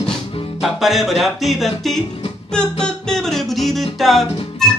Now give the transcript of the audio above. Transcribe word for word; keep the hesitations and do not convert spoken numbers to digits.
パッパレブラティバティブブブブブブブタ。